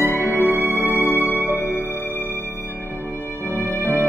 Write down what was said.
(no speech)